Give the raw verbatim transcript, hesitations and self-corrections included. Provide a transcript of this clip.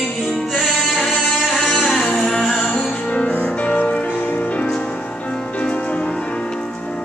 Me down.